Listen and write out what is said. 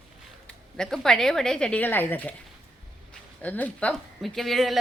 ഇതൊക്കെ പഴയ പഴയ ചെടികളാണ്. ഇതൊക്കെ ഒന്നും ഇപ്പം മിക്ക വീടുകളിലും.